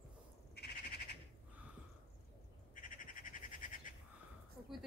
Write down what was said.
Какой-то.